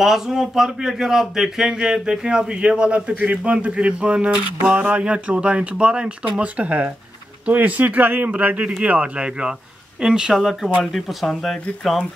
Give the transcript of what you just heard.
बाजुओं पर भी अगर आप देखेंगे, देखें आप ये वाला तकरीबन 12 या 14 इंच, 12 इंच तो मस्ट है, तो इसी का ही एम्ब्रॉयडर्ड ये आ जाएगा। इंशाल्लाह क्वालिटी पसंद आएगी, काम।